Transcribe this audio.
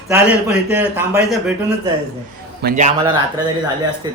चालेल, पण इथे थांबायचं, भेटूनच जायचं. म्हणजे आम्हाला रात्र जरी झाले असते.